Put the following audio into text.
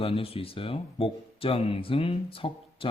다닐 수 있어요. 목장승, 석장.